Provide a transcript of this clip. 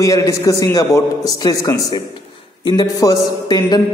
We are discussing about stress concept. In that first, tendon.